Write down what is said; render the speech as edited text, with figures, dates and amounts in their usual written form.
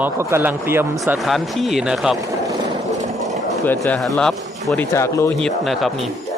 ก็กำลังเตรียมสถานที่นะครับ เพื่อจะรับบริจาคโลหิตนะครับนี่